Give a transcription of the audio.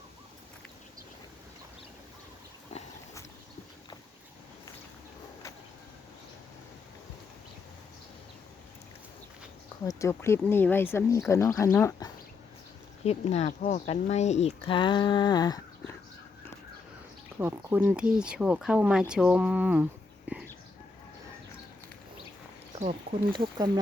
ขอจบคลิปนี้ไว้ส่ำนี้ก่อนเนาะค่ะเนาะ คลิปหน้าพ้อกันใหม่อีกค่ะ ขอบคุณที่เข้ามาชม ขอบคุณทุกกำลัง